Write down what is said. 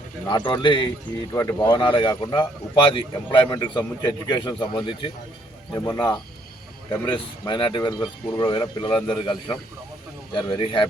Not only ఇటువంటి భవనాలే కాకుండా ఉపాధి, ఎంప్లాయ్మెంట్కి సంబంధించి, ఎడ్యుకేషన్ సంబంధించి నేను మొన్న టెమరిస్ minority welfare school కూడా పోయినా, పిల్లలందరూ కలిసినాం. They are very happy.